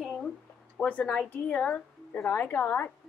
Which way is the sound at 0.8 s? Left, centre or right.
Centre.